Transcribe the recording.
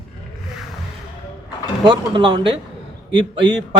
కోరుకుంటున్నామండి. ఈ ఈ.